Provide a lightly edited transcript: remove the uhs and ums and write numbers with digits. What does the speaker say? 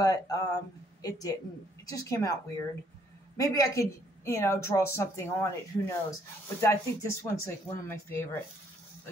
But it didn't. It just came out weird. Maybe I could, you know, draw something on it. Who knows? But I think this one's like one of my favorite.